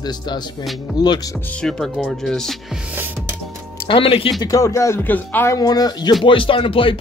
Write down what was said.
This Duskmane looks super gorgeous. I'm going to keep the code, guys, because I want to... Your boy's starting to play